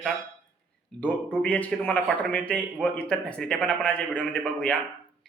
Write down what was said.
2 BHK तुम्हाला quarter मिळते व इतर फॅसिलिटी पण आपण आज या व्हिडिओमध्ये बघूया.